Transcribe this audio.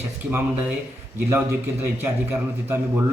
शासकीय महामंडळ आहे, जिल्हा उद्योग केंद्र यांच्या अधिकाऱ्यांना तिथं आम्ही बोललो.